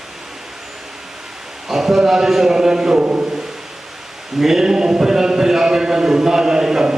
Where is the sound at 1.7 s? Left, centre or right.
Centre.